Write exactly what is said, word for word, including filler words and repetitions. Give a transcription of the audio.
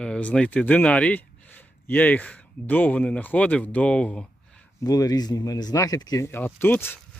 Знайти динарій. Я їх довго не знаходив, довго. Були різні в мене знахідки. А тут.